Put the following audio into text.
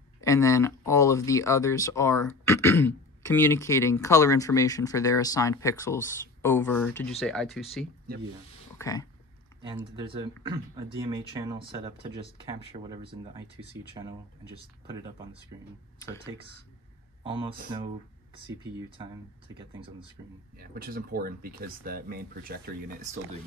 And then all of the others are communicating color information for their assigned pixels over, did you say I2C? Yep. Yeah. Okay. And there's a DMA channel set up to just capture whatever's in the I2C channel and just put it up on the screen. So it takes almost no CPU time to get things on the screen. Yeah, which is important because that main projector unit is still doing